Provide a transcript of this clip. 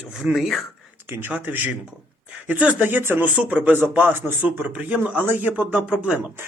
В них кінчати в жінку. І це здається, ну, супер безопасно, супер приємно, але є одна проблема.